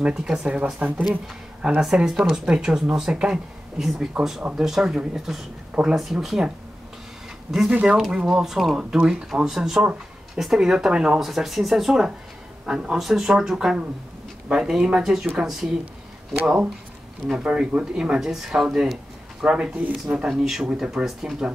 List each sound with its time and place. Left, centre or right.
0.0 s speech: centre
4.4 s speech: centre
7.7 s speech: centre
20.2 s speech: centre